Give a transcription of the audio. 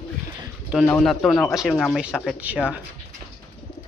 Tunaw na tunaw kasi nga may sakit siya.